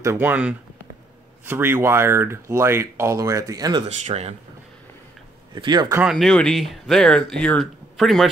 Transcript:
The 1 3-wired light all the way at the end of the strand. If you have continuity there, you're pretty much